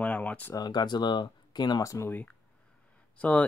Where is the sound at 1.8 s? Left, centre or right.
Left.